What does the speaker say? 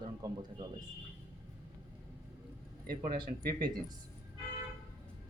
Combo থাকে always. এরপরে আসেন পেপে জিন্স।